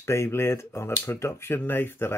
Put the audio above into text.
Speyblade on a production knife that